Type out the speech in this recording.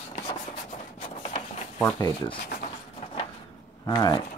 4 pages. Alright.